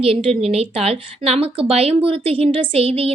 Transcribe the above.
என்று நினைத்தால் நமக்கு பயமுறுத்துகின்ற செய்தியின்.